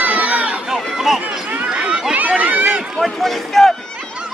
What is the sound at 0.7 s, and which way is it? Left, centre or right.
Chatter, centre.